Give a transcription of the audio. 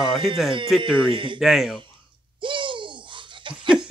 He's in victory. Damn. Woo!